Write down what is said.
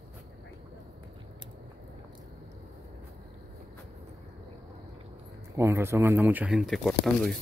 Con razón anda mucha gente cortando.